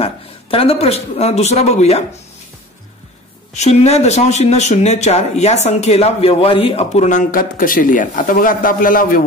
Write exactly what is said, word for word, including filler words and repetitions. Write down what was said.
त्यानंतर प्रश्न दुसरा बघूया. शून्य दशांश चिन्ह शून्य चार या संख्येला व्यवहारी अपूर्णांकात कसे लिहाल? आता बघा, आता आपल्याला.